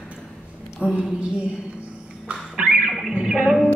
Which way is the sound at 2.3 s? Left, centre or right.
Right.